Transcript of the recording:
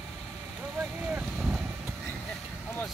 We're right here. Almost.